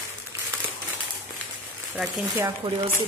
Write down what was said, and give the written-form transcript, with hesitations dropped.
Para quem tem a curiosidade.